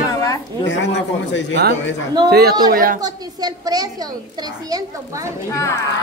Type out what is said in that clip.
Anda como 600 esa. No, sí, ya estuvo ya. Coticé el precio, 300 vale.